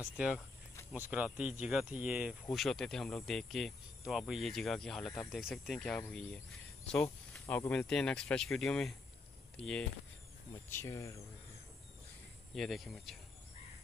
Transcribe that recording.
हंसते मुस्कुराती जगह थी ये, खुश होते थे हम लोग देख के। तो अब ये जगह की हालत आप देख सकते हैं क्या हुई है। सो आपको मिलते हैं next fresh video में। तो ये मच्छर, ये देखें मच्छर।